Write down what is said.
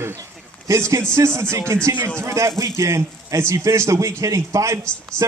His consistency continued through that weekend as he finished the week hitting 5.